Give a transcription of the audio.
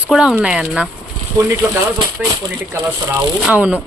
కూడా ఉన్నాయన్న. కొన్నిట్లో కలర్స్ వస్తాయి, కొన్నిటి కలర్స్ రావు. అవును.